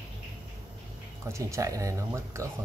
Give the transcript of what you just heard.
Quá trình chạy này nó mất cỡ khoảng.